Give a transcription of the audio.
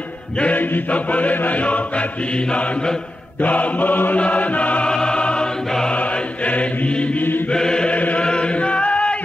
Ngengisa pole na yo kati na ngai, tambola na ngai enimi.